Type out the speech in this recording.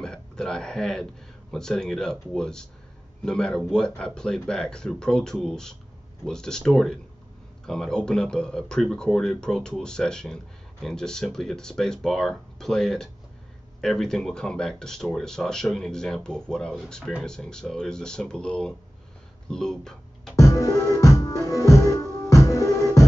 That I had when setting it up was no matter what I played back through Pro Tools was distorted. I'd open up a pre-recorded Pro Tools session and just simply hit the space bar, play it, everything will come back distorted. So I'll show you an example of what I was experiencing. So here's a simple little loop.